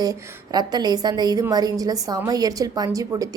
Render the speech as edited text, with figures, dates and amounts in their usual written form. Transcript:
ரத்தம் லேசாக அந்த இது மாதிரி இருந்துச்சுல, செம எரிச்சல். பஞ்சு போட்டு.